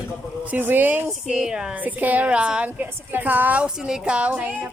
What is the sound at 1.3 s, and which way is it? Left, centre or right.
Speech, centre.